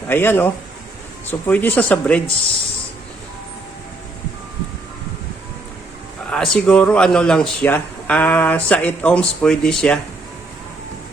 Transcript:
Ayan oh. So pwede siya sa bridge. Siguro ano lang siya. Sa 8 ohms pwede siya.